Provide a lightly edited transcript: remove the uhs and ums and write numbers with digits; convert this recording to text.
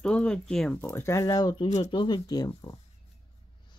Todo el tiempo, está al lado tuyo todo el tiempo.